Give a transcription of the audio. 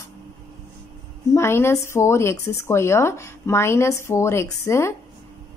Minus 4x square minus 4x.